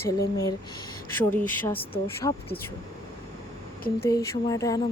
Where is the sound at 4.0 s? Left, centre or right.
Centre.